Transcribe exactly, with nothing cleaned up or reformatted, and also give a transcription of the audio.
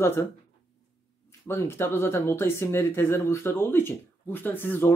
Atın. Bakın kitapta zaten nota isimleri, tezlerin vuruşları olduğu için bu işten sizi zor.